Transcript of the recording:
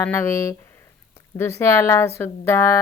नव्हे, दुसऱ्यालासुद्धा.